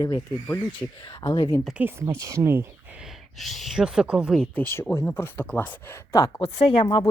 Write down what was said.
Диви, який болючий, але він такий смачний, що соковитий, що ой, ну просто клас. Так, оце я, мабуть.